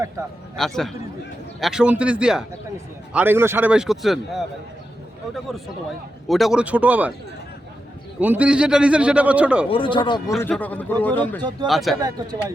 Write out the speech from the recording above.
একটা। আচ্ছা, 129 দিয়া। একটা নিছি। আর এগুলো 22.5 করছেন? হ্যাঁ ভাই, ওইটা গরু ছোট ভাই। ওইটা করে ছোট আবার? 29 যেটা নিয়েছেন সেটা আবার ছোট? গরু ছোট, গরু ছোট, কিন্তু গরু ওজন বেশি। আচ্ছা। করছে ভাই।